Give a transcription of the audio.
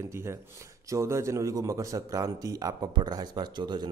जयंती है। 14 जनवरी को मकर संक्रांति आपका पड़ रहा है इस बार 14 जनवरी।